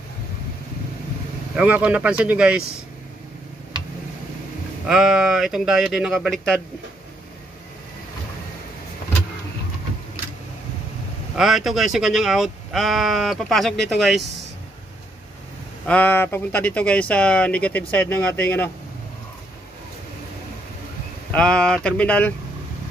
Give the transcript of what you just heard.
Yung nga kung napansin nyo guys, itong diode din nakabaliktad. Ito guys yung kanyang out. Papasok dito guys. Papunta dito guys sa negative side ng ating terminal.